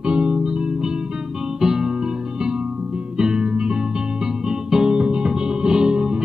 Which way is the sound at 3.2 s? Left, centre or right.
Right.